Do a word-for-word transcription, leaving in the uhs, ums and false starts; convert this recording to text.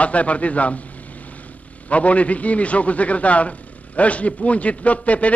Pastaj partizan. Po bonifikimi, shoku sekretar, është një punë që të lot të.